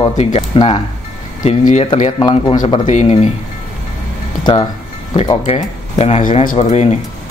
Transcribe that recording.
3. Nah, jadi dia terlihat melengkung seperti ini nih. Kita klik OK dan hasilnya seperti ini.